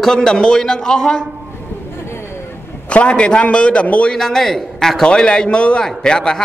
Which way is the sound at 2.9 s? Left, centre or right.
Left.